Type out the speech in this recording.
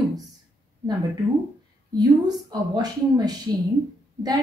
Number 2, use a washing machine that